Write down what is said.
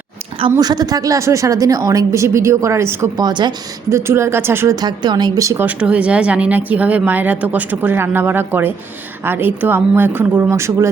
আম্মুর সাথে থাকলে আসলে সারাদিনে অনেক বেশি ভিডিও করার স্কোপ পাওয়া যায়, কিন্তু চুলার কাছে আসলে থাকতে অনেক বেশি কষ্ট হয়ে যায়। জানি না কীভাবে মায়েরা এত কষ্ট করে রান্নাবাড়া করে। আর এই তো আম্মু এখন গরু মাংসগুলো।